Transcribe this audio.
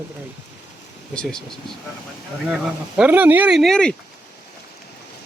Yes. എറിഞ്ഞോ, നീറി നീറി.